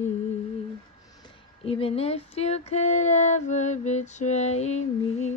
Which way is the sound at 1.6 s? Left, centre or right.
Centre.